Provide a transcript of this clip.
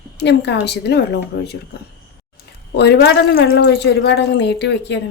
ഇനി നമുക്ക് ആവശ്യത്തിന് വെള്ളം കൂടെ ഒഴിച്ചു കൊടുക്കാം. ഒരുപാടൊന്നും വെള്ളം ഒഴിച്ച് ഒരുപാടങ്ങ് നീട്ടി വെക്കുകയൊന്നും.